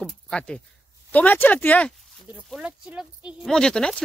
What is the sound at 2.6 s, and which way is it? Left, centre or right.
Speech, centre.